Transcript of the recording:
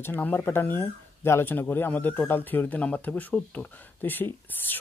Number pattern নিয়ে যে আলোচনা করি, আমাদের টোটাল থিওরিতে নাম্বার থাকবে 70। তো সেই